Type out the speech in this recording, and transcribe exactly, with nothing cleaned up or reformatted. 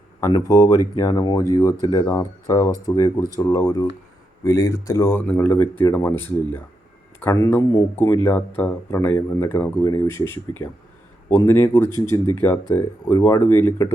അനുഭവ പരിജ്ഞാനമോ ജീവിതത്തിൻ്റെ യഥാർത്ഥ വസ്തുതയെക്കുറിച്ചുള്ള ഒരു വിലയിരുത്തലോ നിങ്ങളുടെ വ്യക്തിയുടെ മനസ്സിലില്ല. കണ്ണും മൂക്കുമില്ലാത്ത പ്രണയം എന്നൊക്കെ നമുക്ക് വേണമെങ്കിൽ വിശേഷിപ്പിക്കാം. ഒന്നിനെക്കുറിച്ചും ചിന്തിക്കാത്ത, ഒരുപാട് വേലിക്കെട്ട്.